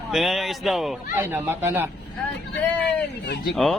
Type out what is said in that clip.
Tingnan yung isda oh. Ay, namata na. Reject. Oh.